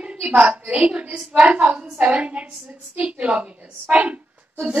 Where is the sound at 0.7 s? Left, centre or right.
Right.